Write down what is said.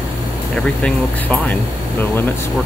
Everything looks fine. The limits work.